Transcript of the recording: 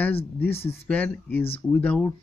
As this span is without.